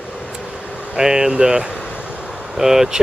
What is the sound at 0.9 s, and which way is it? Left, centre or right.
Speech, right.